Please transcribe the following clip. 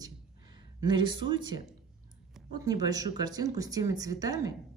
Нарисуйте вот небольшую картинку с теми цветами,